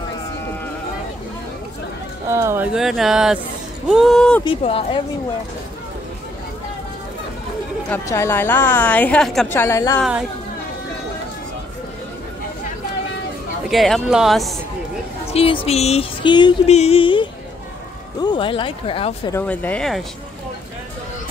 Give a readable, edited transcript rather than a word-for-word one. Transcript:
Oh my goodness. Woo, people are everywhere. Cặp trai lai lai. Cặp trai lai lai. Okay, I'm lost. Excuse me. Excuse me. Ooh, I like her outfit over there.